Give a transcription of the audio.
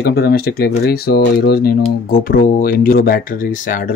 Welcome to Ramesh Tech Library. So ఈరోజు నేను GoPro enduro batteries order